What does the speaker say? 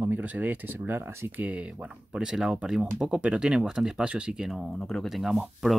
Micro SD este celular, así que bueno, por ese lado perdimos un poco, pero tiene bastante espacio, así que no creo que tengamos problemas.